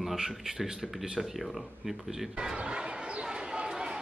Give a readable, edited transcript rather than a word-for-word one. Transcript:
Наших 450 евро депозит.